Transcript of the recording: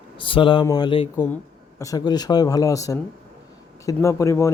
আসসালামু আলাইকুম। আশা করি সবাই ভালো আছেন। খিদমা পরিবহন।